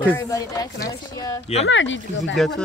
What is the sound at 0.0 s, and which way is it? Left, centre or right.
Speech, centre.